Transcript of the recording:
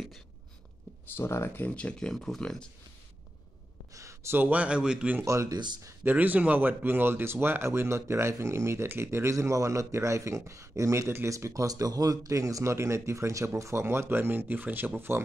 So that I can check your improvements. So why are we doing all this? The reason why we're doing all this, why are we not deriving immediately? The reason why we're not deriving immediately is because the whole thing is not in a differentiable form. What do I mean differentiable form?